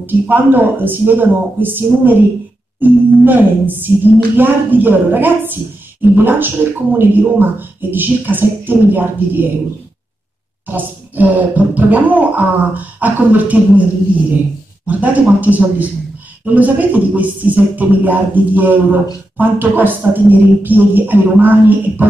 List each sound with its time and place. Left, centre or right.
0.0 s a man's voice: right
10.7 s a man's voice: right
14.9 s a man's voice: centre